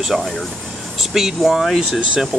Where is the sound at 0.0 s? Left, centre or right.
Centre.